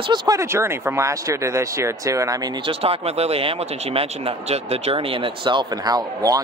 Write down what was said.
This was quite a journey from last year to this year, too. And I mean, you just talking with Lily Hamilton, she mentioned the journey in itself and how long